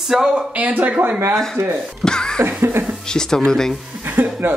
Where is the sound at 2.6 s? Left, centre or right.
Right.